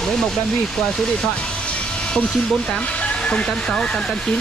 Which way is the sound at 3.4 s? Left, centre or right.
Centre.